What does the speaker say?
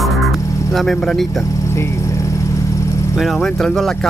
La membranita. Sí. Bueno, vamos entrando a la